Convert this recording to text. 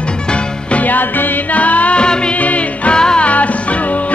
Η αδύναμη σου.